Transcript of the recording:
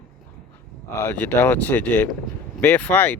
যেটা হচ্ছে যে বে 5।